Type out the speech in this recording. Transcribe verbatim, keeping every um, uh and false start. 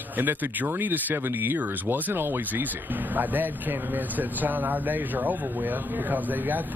And that the journey to seventy years wasn't always easy. My dad came to me and said, son, our days are over with because they got